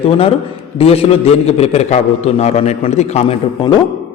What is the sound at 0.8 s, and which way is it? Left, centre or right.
A man's voice, centre.